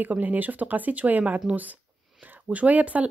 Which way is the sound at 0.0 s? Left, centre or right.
Right.